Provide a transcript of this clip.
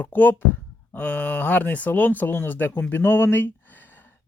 Коп, гарний салон, салон у нас де комбінований.